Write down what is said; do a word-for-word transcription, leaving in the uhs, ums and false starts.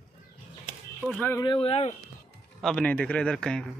तो सारे यार। अब नहीं दिख रहे इधर कहीं।